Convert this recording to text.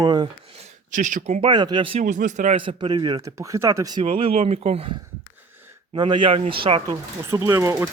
Чищу комбайна, то я всі вузли стараюся перевірити. Похитати всі вали ломіком на наявність шату, особливо.